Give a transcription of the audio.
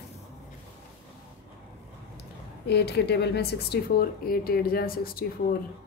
8 के टेबल में 64, 8 8 जा 64।